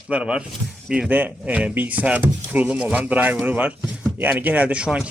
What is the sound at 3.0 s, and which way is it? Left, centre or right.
Speech, right.